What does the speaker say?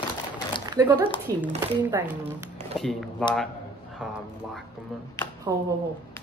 你覺得甜先定？甜辣鹹辣咁樣。好好好。